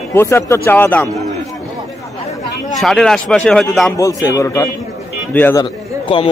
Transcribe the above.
75 চাওয়া দাম, 60-এর আশপাশে হয়তো দাম বলছে গরুটার, 2000 কম।